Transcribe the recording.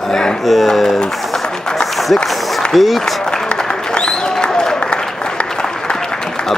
And is 6 feet.